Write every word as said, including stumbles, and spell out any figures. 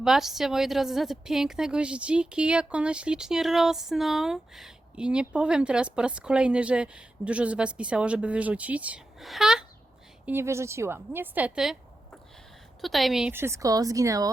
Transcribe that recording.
Zobaczcie, moi drodzy, na te piękne goździki, jak one ślicznie rosną. I nie powiem teraz po raz kolejny, że dużo z Was pisało, żeby wyrzucić. Ha! I nie wyrzuciłam. Niestety. Tutaj mi wszystko zginęło.